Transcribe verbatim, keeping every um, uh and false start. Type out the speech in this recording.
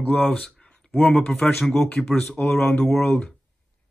Gloves worn by professional goalkeepers all around the world.